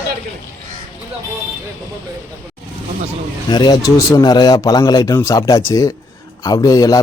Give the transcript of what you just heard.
நிறையா ஜூஸும் நிறையா பழங்கள் ஐட்டமும் சாப்பிட்டாச்சு. அப்படியே எல்லா.